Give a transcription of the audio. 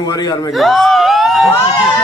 უარი არ მეგება.